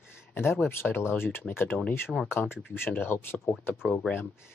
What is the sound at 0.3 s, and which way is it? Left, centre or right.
Speech, left.